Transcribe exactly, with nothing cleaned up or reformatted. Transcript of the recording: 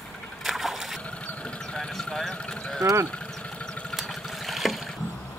Kleine Schleier. Schön.